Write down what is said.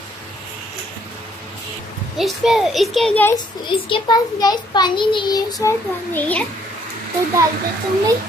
इसके पास गाइस पानी नहीं है, शायद नहीं है तो डाल देता हूँ मैं।